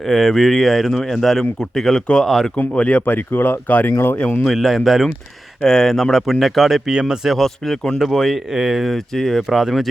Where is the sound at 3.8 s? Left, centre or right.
Left.